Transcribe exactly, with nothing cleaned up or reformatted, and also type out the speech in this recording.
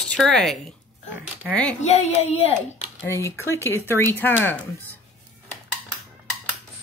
Tray. All right. Yeah, yeah, yeah. And then you click it three times.